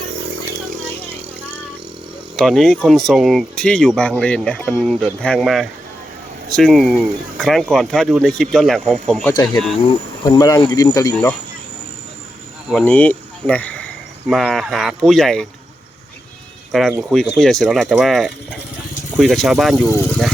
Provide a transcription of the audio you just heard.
ตอนนี้คนทรงที่อยู่บางเลนนะมันเดินทางมา ซึ่งครั้งก่อนถ้าดูในคลิปย้อนหลังของผมก็จะเห็นคนมานั่งอยู่ริมตลิ่งเนาะ วันนี้นะ มาหาผู้ใหญ่ กำลังคุยกับผู้ใหญ่เสร็จแล้วแหละแต่ว่า คุยกับชาวบ้านอยู่นะ